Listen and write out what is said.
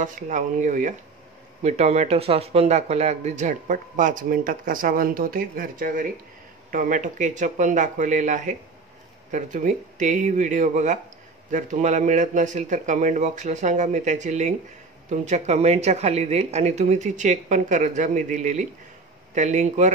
Sauce लावून घेऊया. मी tomato sauce पण दाखवला, अगदी झटपट 5 मिनिटात कसा बनतो ते घरच्या घरी. टोमॅटो केचप पण दाखवलेला आहे, तर तुम्ही तेही व्हिडिओ बघा. जर तुम्हाला मिळत नसेल तर कमेंट बॉक्सला सांगा, मी त्याची लिंक तुमच्या कमेंटच्या खाली देईल आणि तुम्ही ती चेक पण करत जा मी दिलेली त्या लिंकवर.